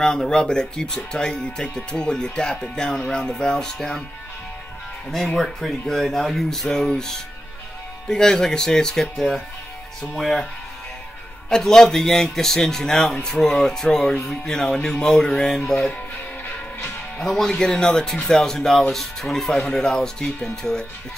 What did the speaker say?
Around the rubber that keeps it tight. You take the tool and you tap it down around the valve stem, and they work pretty good. And I'll use those because, like I say, it's got some wear. I'd love to yank this engine out and throw a, you know, a new motor in, but I don't want to get another $2,000, $2,500 deep into it.